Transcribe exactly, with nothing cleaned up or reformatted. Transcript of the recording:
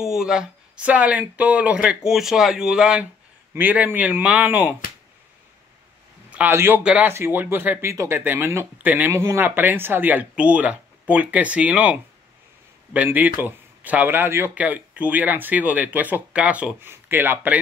Ayuda, salen todos los recursos a ayudar. Mire, mi hermano, a Dios gracias, y vuelvo y repito que tenemos una prensa de altura, porque si no, bendito, sabrá Dios que, que hubieran sido de todos esos casos que la prensa